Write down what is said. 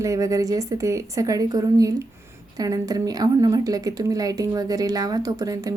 वगैरे जे असते ते सकाळी करून घेईल. त्यानंतर मी अहोंना म्हटलं की तुम्ही लाईटिंग वगैरे लावा, तोपर्यंत.